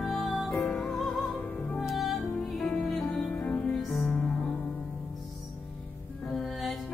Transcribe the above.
Merry little Christmas. Let